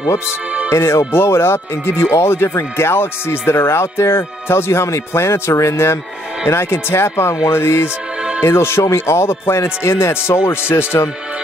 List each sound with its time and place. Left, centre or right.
0.7 s speech: left